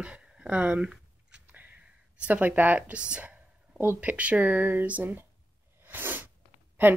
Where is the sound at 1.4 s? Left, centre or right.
Right.